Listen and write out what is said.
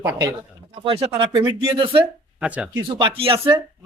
টাকা পয়সা তারা পেমেন্ট দিয়ে দিয়েছে। আচ্ছা, কিছু বাকি আছে।